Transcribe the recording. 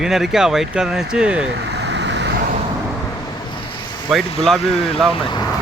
గ్రీనరీకి ఆ white colour అనేసి white గులాబీ ఇలా ఉన్నాయి.